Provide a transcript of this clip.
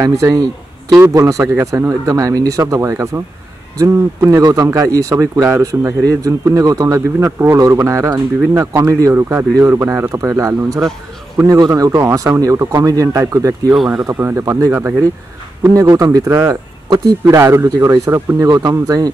हामी चाहिँ केही बोल्न सकेका छैनौँ, एकदमै हामी निशब्द भएका छौँ। जुन पुण्य गौतमका यी सबै कुराहरू सुन्दाखेरि, जुन पुण्य गौतमलाई विभिन्न ट्रोलहरू बनाएर अनि विभिन्न कमेडीहरूका भिडियोहरू बनाएर तपाईँहरूले हाल्नुहुन्छ र पुण्य गौतम एउटा हँसाउने एउटा कमेडियन टाइपको व्यक्ति हो भनेर तपाईँहरूले भन्दै गर्दाखेरि पुण्य गौतमभित्र कति पीडाहरू लुकेको रहेछ र पुण्य गौतम चाहिँ।